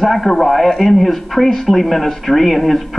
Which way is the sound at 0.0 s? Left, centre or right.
Centre.